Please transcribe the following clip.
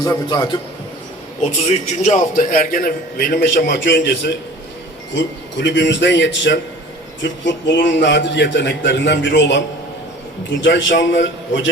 Mütakip 33. hafta Ergene Velimeşe maçı öncesi kulübümüzden yetişen Türk futbolunun nadir yeteneklerinden biri olan Tuncay Şanlı Hoca.